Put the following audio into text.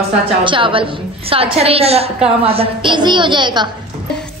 साथ चावल, साथ अच्छा काम आधा इजी हो जाएगा।